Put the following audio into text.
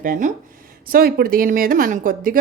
so ఇప్పుడు దీని మీద మనం కొద్దిగా